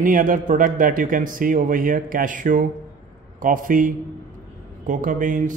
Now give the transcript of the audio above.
Any other product that you can see over here, cashew, coffee, cocoa beans.